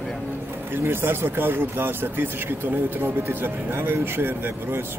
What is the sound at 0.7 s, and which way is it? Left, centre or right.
Speech, right.